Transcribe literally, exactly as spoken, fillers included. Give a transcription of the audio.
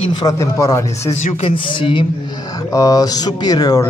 Infratemporalis. As you can see, uh, superior.